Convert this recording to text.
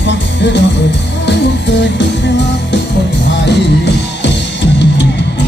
ฟังเด้อน้องเอ๋ยไอ้วงเสยไม่ห่างคนไทย